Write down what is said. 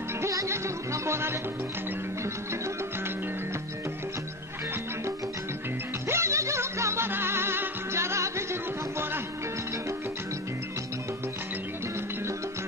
Diɲɛ juru kan bɔra dɛ. Diɲɛ juru kan bɔra, jarabi juru kan bɔra.